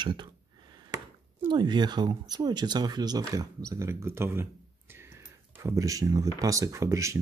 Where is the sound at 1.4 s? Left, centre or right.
Centre.